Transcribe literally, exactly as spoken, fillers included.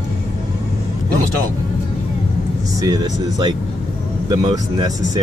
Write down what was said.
We almost don't. See, this is like the most necessary.